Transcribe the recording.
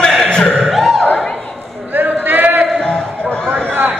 Manager. Little Dick.